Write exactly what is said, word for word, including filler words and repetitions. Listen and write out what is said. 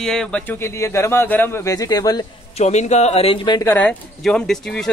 ये बच्चों के लिए गर्मा गर्म वेजिटेबल चाउमीन का अरेंजमेंट करा है जो हम डिस्ट्रीब्यूशन।